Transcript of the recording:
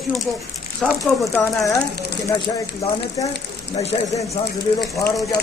को सबको बताना है कि नशा एक लानत है, नशे से इंसान ज़लील ख्वार हो जाता।